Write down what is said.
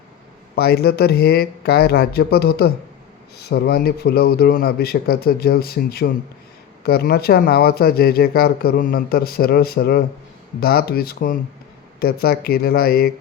पाहिलं तर हे काय राज्यपद होतं? सर्वांनी फुलं उधळून, अभिषेकाचं जल सिंचून, कर्णाच्या नावाचा जयजयकार करून नंतर सरळ सरळ दात विचकून त्याचा केलेला एक.